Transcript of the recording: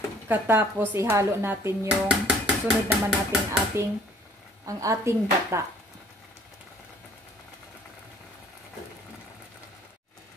Katapos ihalo natin yung sunod naman natin ang ating gata.